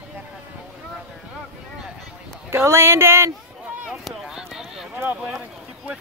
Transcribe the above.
That has an older brother that Emily Go, Landon. Good job, Landon. Keep with